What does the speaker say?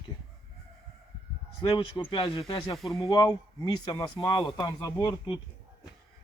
Сливочку, опять же, теж я формував, місця в нас мало, там забор, тут.